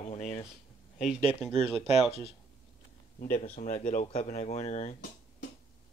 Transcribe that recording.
One in. He's dipping Grizzly pouches. I'm dipping some of that good old Copenhagen wintergreen.